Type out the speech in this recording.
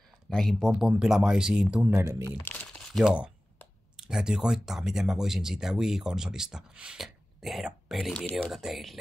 Näihin pompompilamaisiin tunnelmiin. Joo. Täytyy koittaa, miten mä voisin sitä Wii-konsolista tehdä pelivideoita teille.